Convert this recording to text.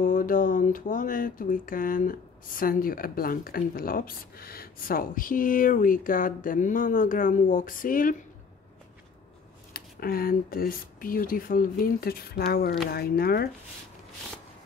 Don't want it, we can send you a blank envelopes. So here we got the monogram wax seal and this beautiful vintage flower liner.